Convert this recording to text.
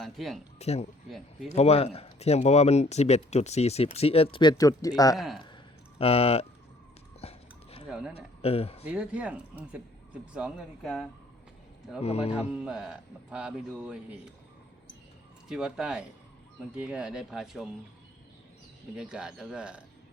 มาณเที่ยง เที่ยง เที่ยง เพราะว่าเที่ยงเพราะว่ามัน11.40 11 11จุด ตี อ่า ห้า อ่า แถวนั้นแหละ เออ ตีเที่ยง12 นาฬิกาเดี๋ยวเราก็มาทำพาไปดูไอ้ที่วัดใต้เมื่อกี้ก็ได้พาชมบรรยากาศแล้วก็